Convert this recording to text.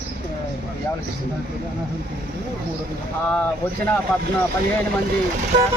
వచ్చిన 15 మంది.